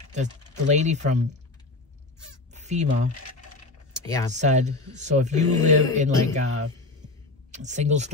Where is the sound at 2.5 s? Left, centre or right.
Centre.